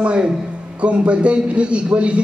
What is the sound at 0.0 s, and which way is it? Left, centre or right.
A man's voice, right.